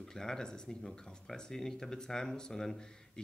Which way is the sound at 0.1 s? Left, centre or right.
Centre.